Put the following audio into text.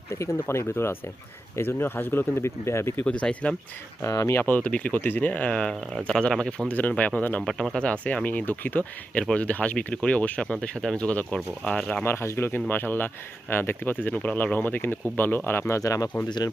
প্রত্যেকে কিন্তু পানির ভিতরে আছে। এই জন্য হাঁসগুলো কিন্তু বিক্রি করতে চাইছিলাম। আমি আপাতত বিক্রি করতে চিনি। যারা যারা আমাকে ফোন দিয়েছিলেন, ভাই আপনাদের নাম্বারটা আমার কাছে আছে, আমি দুঃখিত। এরপর যদি হাঁস বিক্রি করি অবশ্যই আপনাদের সাথে আমি যোগাযোগ করব। আর আমার হাঁসগুলো কিন্তু মাশাআল্লাহ দেখতে পাচ্ছি যে উপর আল্লাহর রহমতে কিন্তু খুব ভালো। আর আপনারা যারা আমার ফোন দিয়েছিলেন।